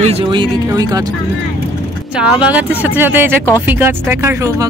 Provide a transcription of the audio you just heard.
ওই যে ওই দিকে ওই গাছগুলো। চা বাগানের সাথে সাথে এই যে কফি গাছ দেখার সৌভাগ্য।